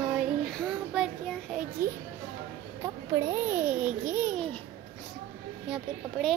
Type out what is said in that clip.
और यहाँ पर क्या है जी, कपड़े, ये यहाँ पर कपड़े।